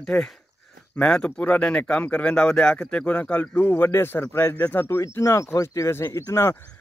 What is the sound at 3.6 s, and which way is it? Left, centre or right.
Speech, left.